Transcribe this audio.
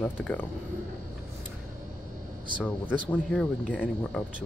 Left to go. So with this one here, we can get anywhere up to